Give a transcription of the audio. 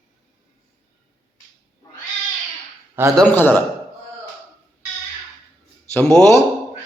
हा, दम खा जरा. शंभो.